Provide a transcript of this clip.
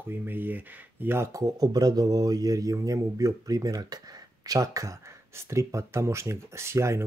Koji me je jako obradovao jer je u njemu bio primjerak Čaka, stripa tamošnjeg sjajnog.